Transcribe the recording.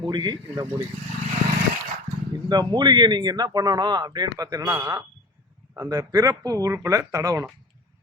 மூலிகை இந்த மூலிகை. இந்த மூலிகையை நீங்கள் என்ன பண்ணணும் அப்படின்னு பார்த்தீங்கன்னா, அந்த பிறப்பு உறுப்பில் தடவணும்.